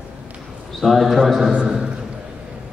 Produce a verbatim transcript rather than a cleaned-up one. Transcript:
Side tricep.